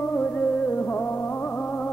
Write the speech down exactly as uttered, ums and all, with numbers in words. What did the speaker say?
हो।